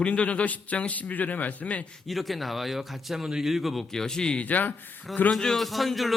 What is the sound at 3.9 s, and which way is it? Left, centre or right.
Speech, centre.